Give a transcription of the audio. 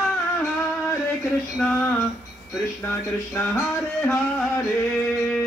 Hare Krishna, Krishna Krishna, Hare Hare.